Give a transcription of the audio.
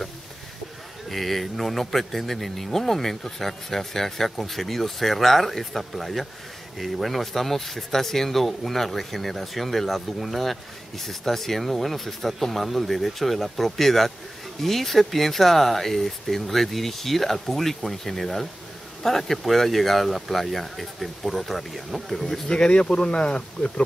No pretenden en ningún momento, se ha concebido cerrar esta playa. Bueno, se está haciendo una regeneración de la duna y se está haciendo, bueno, se está tomando el derecho de la propiedad y se piensa en redirigir al público en general para que pueda llegar a la playa por otra vía, ¿no? Pero llegaría por una